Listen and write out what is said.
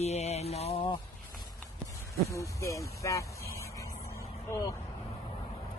Hienoa. Miten pätkäs. Oh.